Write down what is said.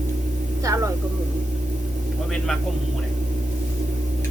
จะอร่อยกว่าหมู ว่าเป็นมักก็หมูเลย